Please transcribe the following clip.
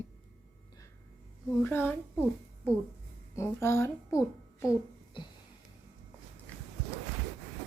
หนูร้อนปุดปุดหนูร้อนปุดปุด